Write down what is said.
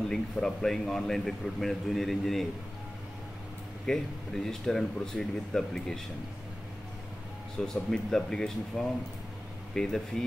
Link for applying online recruitment of junior engineer. Okay, register and proceed with the application. So submit the application form, pay the fee.